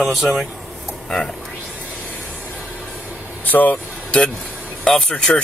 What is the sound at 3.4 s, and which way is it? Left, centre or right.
Vehicle, left.